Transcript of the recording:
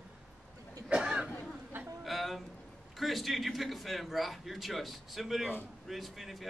Chris, dude, you pick a fan, brah. Your choice. Somebody raise a fan if you